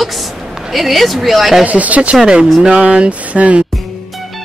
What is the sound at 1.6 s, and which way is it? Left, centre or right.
Speech, right.